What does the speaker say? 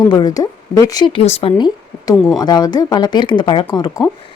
பொழுது bedsheet use பண்ணி தூங்குவோம். அதாவது பல பேருக்கு இந்த பழக்கம் இருக்கும்.